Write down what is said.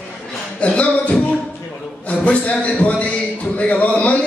And number two, I wish everybody to make a lot of money.